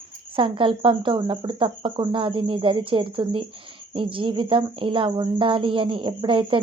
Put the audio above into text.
సంకల్పంతో ఉన్నప్పుడు తప్పకుండా అది నీ దరి చేరుతుంది. నీ జీవితం ఇలా ఉండాలి అని ఎప్పుడైతే.